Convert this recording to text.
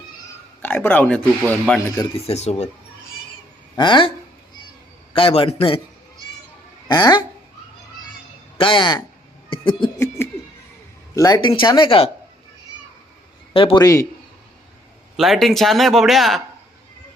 काय बरावण्या, तू पण भांडणं करतीस त्यासोबत. हा, काय भांडणं? हा, काय? लाइटिंग छान आहे का? हे पोरी, लाइटिंग छान आहे बबड्या.